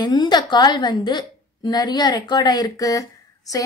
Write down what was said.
எந்த கால் வந்து நிறைய ரெக்கார்ட் ஆயிருக்கு? ஸோ.